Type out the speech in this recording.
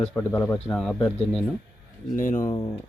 Congress party బలపరిచిన అభ్యర్థిని నేను.